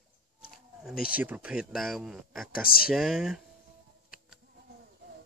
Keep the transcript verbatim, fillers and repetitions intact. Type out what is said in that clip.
នេះជាប្រភេទដើមអាកាស្យា។